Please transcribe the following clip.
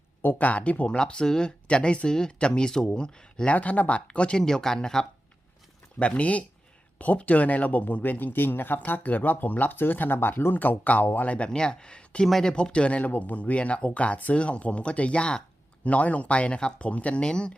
โอกาสที่ผมรับซื้อจะได้ซื้อจะมีสูง แล้วธนบัตรก็เช่นเดียวกันนะครับ แบบนี้ พบเจอในระบบหมุนเวียนจริงๆนะครับ ถ้าเกิดว่าผมรับซื้อธนบัตรรุ่นเก่าๆอะไรแบบเนี้ยที่ไม่ได้พบเจอในระบบหมุนเวียนนะโอกาสซื้อของผมก็จะยากน้อยลงไปนะครับ ผมจะเน้น